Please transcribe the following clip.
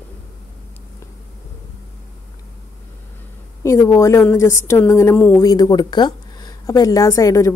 ഇതുപോലെ ഒന്ന് ജസ്റ്റ് ഒന്നിങ്ങനെ മൂവ് ചെയ്ത് കൊടുക്കുക. അപ്പോൾ എല്ലാ സൈഡും.